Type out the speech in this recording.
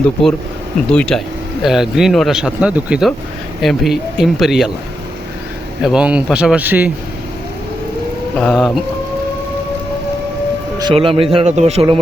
দুপুর 2টায়। Green water 7 নয়, দুঃখিত, এমভি ইম্পেরিয়াল। এবং পাশাপাশি শৌলা মৃধাঘাট অথবা শৌলা।